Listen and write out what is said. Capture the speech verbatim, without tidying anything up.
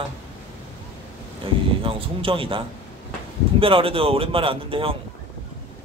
여기 형 송정이다. 풍별아, 그래도 오랜만에 왔는데 형.